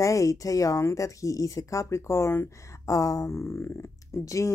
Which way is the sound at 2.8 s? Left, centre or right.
Left.